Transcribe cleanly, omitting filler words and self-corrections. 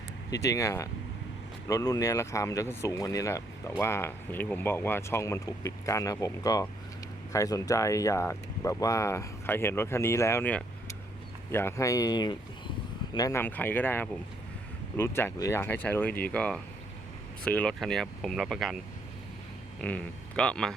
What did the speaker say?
ที่จริงอ่ะ รถรุ่นนี้ราคามันจะสูงกว่านี้แหละ แต่ว่าอย่างที่ผมบอกว่าช่องมันถูกปิดกั้นนะผมก็ ใครสนใจอยากแบบว่าใครเห็นรถคันนี้แล้วเนี่ย อยากให้ แนะนำใครก็ได้ครับผม รู้จักหรืออยากให้ใช้รถดีๆก็ ซื้อรถคันนี้ครับผมรับประกัน ก็มา